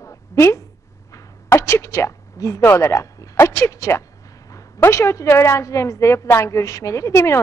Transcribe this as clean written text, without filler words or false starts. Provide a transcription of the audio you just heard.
Biz açıkça, gizli olarak değil, açıkça başörtülü öğrencilerimizle yapılan görüşmeleri demin